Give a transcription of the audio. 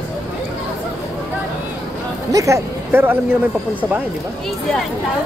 Hindi, pero alam niyo naman yung papunta sa bahay, di ba? Easy lang.